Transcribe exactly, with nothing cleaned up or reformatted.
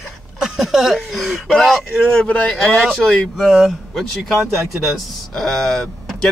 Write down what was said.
But well, I, uh, but I, I well, actually, the when she contacted us, uh,